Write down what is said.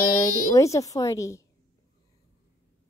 Where's the 40?